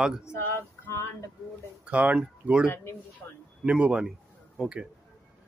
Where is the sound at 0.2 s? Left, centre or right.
Left.